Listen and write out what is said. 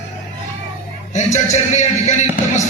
यांच्या चरणी या ठिकाणी नतमस्तक.